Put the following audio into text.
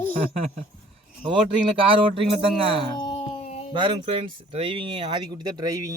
ஓட்டுறீங்களா? Car ஓட்டுறீங்களா தங்க? பாருங்க friends, driving ஆதிக்குட்டி தான் டிரைவிங்.